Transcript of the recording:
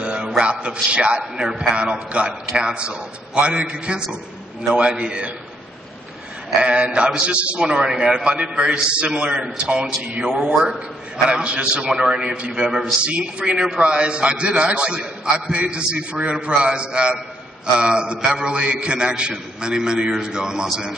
Wrath of Shatner panel got canceled. Why did it get canceled? No idea. And I was just wondering, I find it very similar in tone to your work, and I was just wondering if you've ever seen Free Enterprise. I did, actually. I paid to see Free Enterprise at the Beverly Connection many, many years ago in Los Angeles.